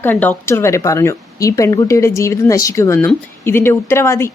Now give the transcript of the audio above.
Doctor വരെ പറഞ്ഞു. ഈ പെൺകുട്ടിയുടെ ജീവിതം നശിക്കുമെന്നും ഇതിന്റെ ഉത്തരവാദി.